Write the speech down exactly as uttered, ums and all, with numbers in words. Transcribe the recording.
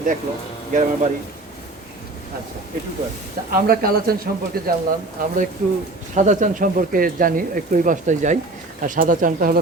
দেখলো গ্রামের বাড়ি। আচ্ছা, এটুকু আর কি। তা আমরা কালাচাঁদ সম্পর্কে জানলাম, আমরা একটু সাদা চান সম্পর্কে জানি, একটু ওই পাশটায় যাই। আর সাদা চানটা হলো।